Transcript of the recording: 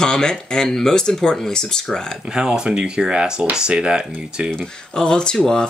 Comment, and most importantly, subscribe. And how often do you hear assholes say that in YouTube? Oh, too often.